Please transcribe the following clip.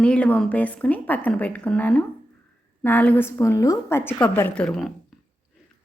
నీళ్లు వంపేసుకుని పక్కన పెట్టుకున్నాను. 4 స్పూన్లు పచ్చి కొబ్బరి తురుము.